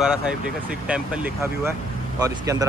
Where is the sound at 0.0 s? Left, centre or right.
Centre.